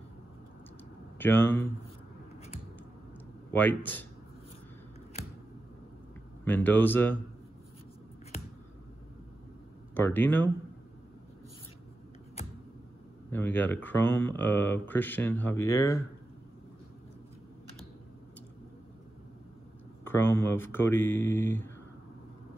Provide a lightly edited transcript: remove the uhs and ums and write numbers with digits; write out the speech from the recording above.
Jung, White, Mendoza, Pardino. Then we got a chrome of Cristian Javier. Chrome of Cody.